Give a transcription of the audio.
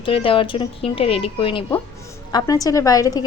ভিতরে দেওয়ার জন্য ক্রিমটা রেডি করে নিব। আপনার চাইলে বাইরে থেকে।